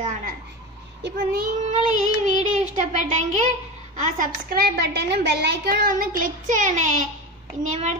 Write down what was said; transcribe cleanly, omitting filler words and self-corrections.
ആണ്. ഇപ്പൊ നിങ്ങൾ ഈ വീഡിയോ ഇഷ്ടപ്പെട്ടെങ്കിൽ ആ സബ്സ്ക്രൈബ് ബട്ടണും ബെല്ലൈക്കണും ഒന്ന് ക്ലിക്ക് ചെയ്യണേ. ഇനി.